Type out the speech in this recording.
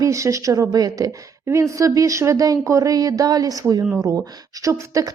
Більше що робити. Він собі швиденько риє далі свою нору, щоб втекти.